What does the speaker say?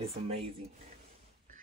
It's amazing.